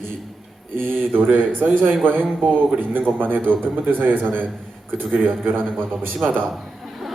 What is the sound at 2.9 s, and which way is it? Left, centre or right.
A man's voice, right.